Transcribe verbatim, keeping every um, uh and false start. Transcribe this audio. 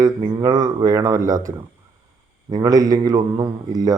നിങ്ങൾ വേണം എല്ലാത്തിനും, നിങ്ങളില്ലെങ്കിൽ ഒന്നും ഇല്ല.